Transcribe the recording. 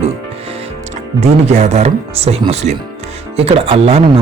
దీనికి ఆధారం సహీ ముస్లిం. ఇక్కడ అల్లాను